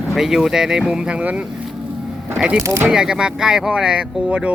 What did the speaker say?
ไปอยู่แต่ในมุมทางนั้น ไอ้ที่ผมไม่อยากจะมาใกล้เพราะอะไรกลัวโด